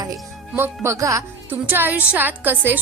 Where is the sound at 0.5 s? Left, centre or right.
Right.